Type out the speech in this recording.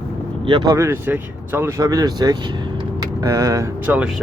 Yapabilirsek, çalışabilirsek çalışacağız.